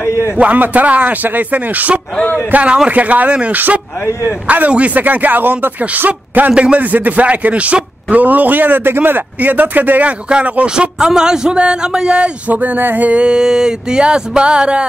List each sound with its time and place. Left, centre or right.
0.4 s a man's voice: right
3.5 s a man's voice: right
4.0 s a man's voice: left
4.5 s a man's voice: right
6.5 s a man's voice: right
10.7 s a sound: centre
12.4 s a man's voice: right
13.1 s a sound: centre